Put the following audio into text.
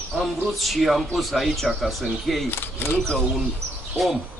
Am vrut și am pus aici, ca să închei, încă un om.